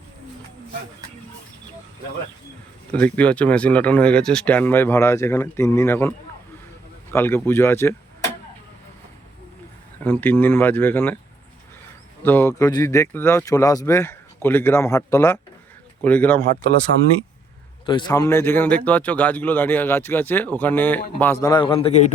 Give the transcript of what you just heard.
তো দেখতে পাচ্ছ মেশিন লাটানো হয়ে গেছে, স্ট্যান্ড বাই ভাড়া আছে এখানে 3 দিন এখন, কালকে পুজো আছে, এখন 3 দিন বাজবে এখানে। তো কেউ যদি দেখতে দাও চলে আসবে কলিগ্রাম হাটতলা, কলিগ্রাম হাটতলা সামনেই। তো এই সামনে যেখানে দেখতে পাচ্ছ গাছগুলো দাঁড়িয়ে গাছ গাছে, ওখানে বাস দাঁড়ায়, ওখান থেকে।